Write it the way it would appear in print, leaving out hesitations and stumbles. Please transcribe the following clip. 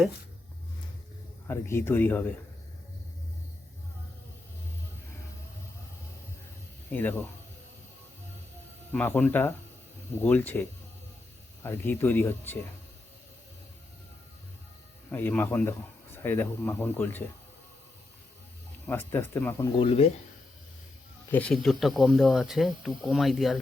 আর ঘি তৈরি হবে। এই দেখো মাখনটা গলছে আর ঘি তৈরি হচ্ছে। এই যে মাখন দেখো, সাইডে দেখো মাখন গলছে, আস্তে আস্তে মাখন গলবে। গ্যাসের জোরটা কম দেওয়া আছে, একটু কমাই দিয়ে আর।